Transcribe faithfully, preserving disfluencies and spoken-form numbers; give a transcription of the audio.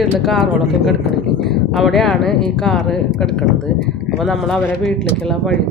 സൈഡിൽ കാറുകളൊക്കെ കിടക്കണില്ലേ, അവിടെയാണ് ഈ കാറ് കിടക്കണത്. അപ്പോൾ നമ്മൾ അവരെ വീട്ടിലേക്കുള്ള വഴി.